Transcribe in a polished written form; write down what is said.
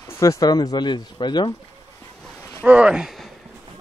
С той стороны залезешь. Пойдем? Ой.